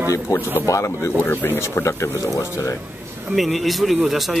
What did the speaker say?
The importance of the bottom of the order being as productive as it was today. I mean, it's really good. That's how.